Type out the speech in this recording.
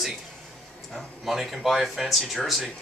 Well, money can buy a fancy jersey.